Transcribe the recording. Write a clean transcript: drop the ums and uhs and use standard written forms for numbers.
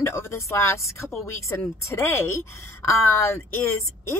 Over this last couple weeks and today is it